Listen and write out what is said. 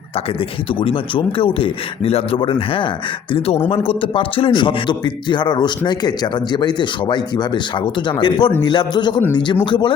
তাকে দেখেই তো গরিমা চমকে ওঠে। নীলাদ্র বলেন, হ্যাঁ, তিনি তো অনুমান করতে পারছিলেন সদ্য পিতৃহারা রোশনাইকে চ্যাটার্জি বাড়িতে সবাই কিভাবে স্বাগত জানাবে। এরপর নীলাদ্র যখন নিজে মুখে বলেন।